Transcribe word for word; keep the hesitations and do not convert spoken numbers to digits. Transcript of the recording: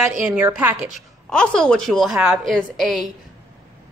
In your package. Also, what you will have is a